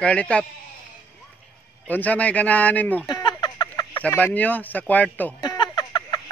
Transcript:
Curly Top. Unsa may ganahan nimo? Sa banyo, sa kwarto?